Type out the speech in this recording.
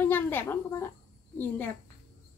Nhăn đẹp lắm các bác ạ, nhìn đẹp.